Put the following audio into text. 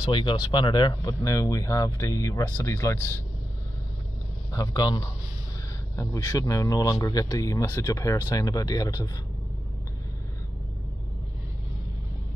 That's why you got a spanner there, but now we have the rest of these lights have gone, and we should now no longer get the message up here saying about the additive.